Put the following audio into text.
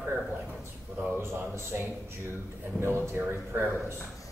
Prayer blankets for those on the St. Jude and military prayer list.